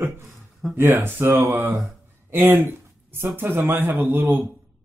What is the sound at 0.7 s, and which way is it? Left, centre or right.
Speech, right.